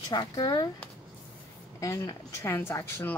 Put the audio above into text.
Tracker and transaction.